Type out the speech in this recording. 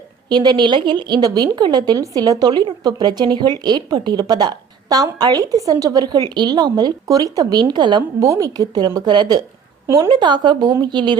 இந்த நிலையில் இந்த விண்கலத்தில் சில தொழில்நுட்ப பிரச்சினைகள் ஏற்பட்டிருப்பதால் தாம் அழைத்து சென்றவர்கள் இல்லாமல் குறித்த விண்கலம் பூமிக்கு திரும்புகிறது. முன்னதாக பூமியில்